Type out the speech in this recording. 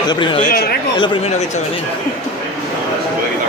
Es lo primero que he hecho. Es lo primero que he hecho venir.